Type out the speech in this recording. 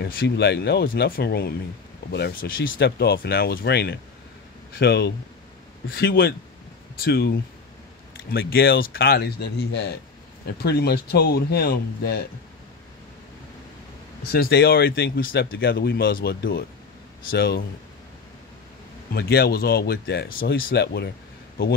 And she was like, no, there's nothing wrong with me or whatever. So she stepped off and I was raining. So she went to Miguel's cottage that he had and pretty much told him that since they already think we slept together, we might as well do it. So Miguel was all with that. So he slept with her. But when